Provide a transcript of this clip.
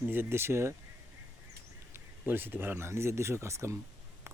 নিজের দেশে পরিস্থিতি ভালো না, নিজের দেশেও কাজকাম।